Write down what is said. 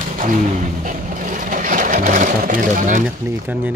Wih, mantapnya, ada banyak nih ikannya.